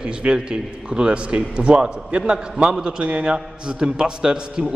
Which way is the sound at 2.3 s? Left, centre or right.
Centre.